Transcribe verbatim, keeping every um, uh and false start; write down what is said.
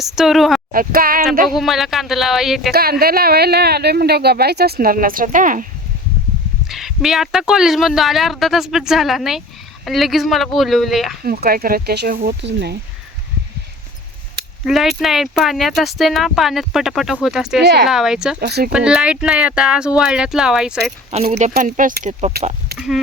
तोरू. कांदा. बघू, मला कांदा लावा येते. कांदा लावायला आलोय म्हणजे गबायच असणार ना श्रद्धा? मी आता कॉलेजमधून आले, अर्धा तास पण झाला नाही आणि लगेच मला बोलवले. मग काय करायचं, त्याशिवाय होतच नाही. लाईट नाही, पाण्यात असते ना, पाण्यात पटापटा होत असते असं Yeah. लावायचं. असं पण लाईट नाही आता, असं वाळ्यात लावायचंय. आणि उद्या पाणी पाजते पप्पा.